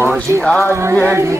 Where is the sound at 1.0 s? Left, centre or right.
Right.